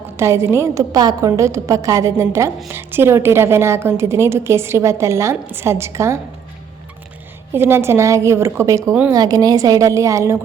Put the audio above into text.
ಹಾಕ್ತಾ ಇದ್ದೀನಿ. ತುಪ್ಪ ಹಾಕ್ಕೊಂಡು ತುಪ್ಪ ಕಾದ ನಂತರ ಚಿರೋಟಿ ರವೆನ ಹಾಕೊತಿದ್ದೀನಿ. ಇದು ಕೇಸರಿ ಭಾತಲ್ಲ, ಸಜ್ಜಕ. ಇದನ್ನು ಚೆನ್ನಾಗಿ ಹುರ್ಕೋಬೇಕು. ಹಾಗೆಯೇ ಸೈಡಲ್ಲಿ ಹಾಲನ್ನು.